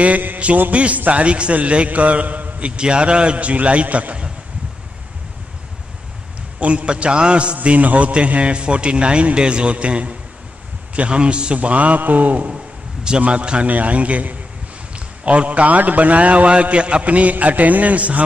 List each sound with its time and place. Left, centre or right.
0.0 s a sound: right
0.6 s a man's voice: right
6.6 s a man's voice: right